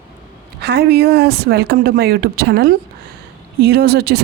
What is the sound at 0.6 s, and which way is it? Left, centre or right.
A woman's voice, right.